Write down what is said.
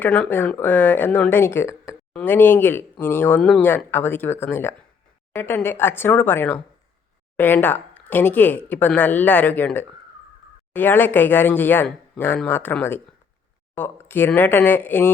കിട്ടണം എന്നുണ്ടെനിക്ക്. അങ്ങനെയെങ്കിൽ ഇനി ഒന്നും ഞാൻ അവധിക്ക് വെക്കുന്നില്ല. ഏട്ടന്റെ അച്ഛനോട് പറയണോ? വേണ്ട, എനിക്ക് ഇപ്പം നല്ല ആരോഗ്യമുണ്ട്. അയാളെ കൈകാര്യം ചെയ്യാൻ ഞാൻ മാത്രം മതി. അപ്പോൾ കിരണേട്ടനെ ഇനി.